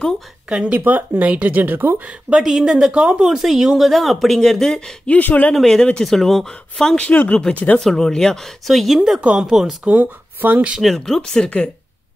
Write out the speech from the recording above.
கண்டிப்பாக நைட்ரஜன் இருக்கும். பட் இந்தந்த காம்பவுண்ட்ஸை இவங்க தான் அப்படிங்கிறது யூஸ்வலாக நம்ம எதை வச்சு சொல்லுவோம்? ஃபங்க்ஷனல் குரூப் வச்சு தான் சொல்லுவோம் இல்லையா? ஸோ இந்த காம்பவுண்ட்ஸ்க்கும் ஃபங்க்ஷனல் குரூப்ஸ் இருக்குது.